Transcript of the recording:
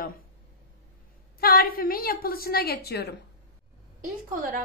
Tarifimin yapılışına geçiyorum. İlk olarak